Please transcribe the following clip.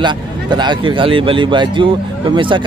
Terakhir kali beli baju, pemirsa.